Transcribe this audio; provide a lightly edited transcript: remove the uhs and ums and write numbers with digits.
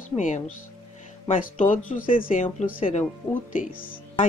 Menos, mas todos os exemplos serão úteis.